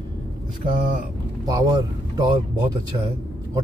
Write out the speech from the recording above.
इसका power torque बहुत अच्छा है। और।